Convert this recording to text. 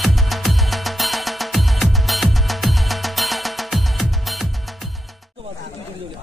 (no speech)